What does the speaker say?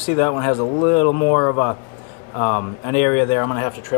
See, that one has a little more of a an area there. I'm going to have to trim.